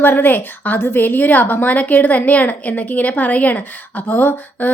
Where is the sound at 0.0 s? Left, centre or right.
Left.